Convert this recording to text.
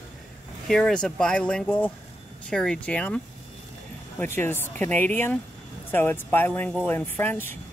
Here is a bilingual cherry jam, which is Canadian, so it's bilingual in French.